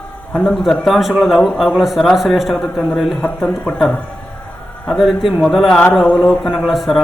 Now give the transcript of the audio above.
11 ದತ್ತಾಂಶಗಳದಾವು. ಅವುಗಳ ಸರಾಸರಿ ಎಷ್ಟಾಗ್ತೈತೆ ಅಂದ್ರೆ ಇಲ್ಲಿ 10 ಅಂತ ಕೊಟ್ಟಾರ. ಅದೇ ರೀತಿ ಮೊದಲ ಆರು ಅವಲೋಕನಗಳ.